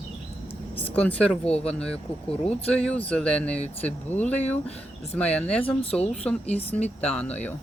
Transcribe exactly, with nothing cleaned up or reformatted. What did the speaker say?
З консервованою кукурудзою, зеленою цибулею, з майонезом, соусом і сметаною.